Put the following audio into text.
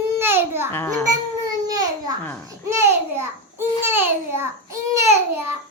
ഇങ്ങനെ എഴുതുക. ഇങ്ങനെ എഴുതുക. ഇങ്ങനെ എഴുതുക. ഇങ്ങനെ എഴുതുക. ഇങ്ങനെ എഴുതുക.